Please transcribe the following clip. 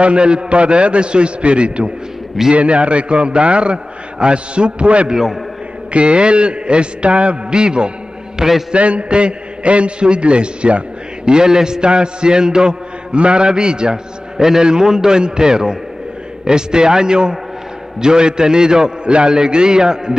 Con el poder de su Espíritu, viene a recordar a su pueblo que Él está vivo, presente en su iglesia, y Él está haciendo maravillas en el mundo entero. Este año yo he tenido la alegría de